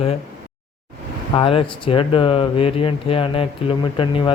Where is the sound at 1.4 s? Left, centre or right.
Left.